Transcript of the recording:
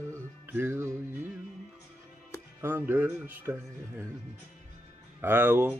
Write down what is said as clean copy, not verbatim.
Till you understand. I won't.